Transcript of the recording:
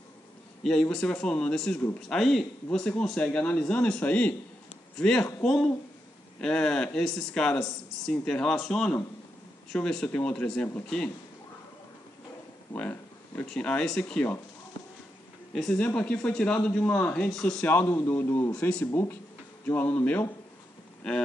E aí você vai formando esses grupos. Aí você consegue, analisando isso aí, ver como esses caras se interrelacionam. Deixa eu ver se eu tenho outro exemplo aqui. Ué, eu tinha. Ah, esse aqui, ó. Esse exemplo aqui foi tirado de uma rede social do Facebook, de um aluno meu.